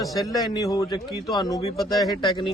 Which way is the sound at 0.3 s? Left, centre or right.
Centre.